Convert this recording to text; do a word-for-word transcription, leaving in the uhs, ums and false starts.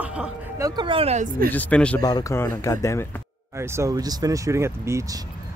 No Coronas. We just finished the bottle of Corona, god damn it. All right, so we just finished shooting at the beach.